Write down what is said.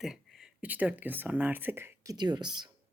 3-4 gün sonra artık gidiyoruz.